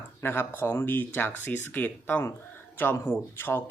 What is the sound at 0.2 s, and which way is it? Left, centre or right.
Speech, left.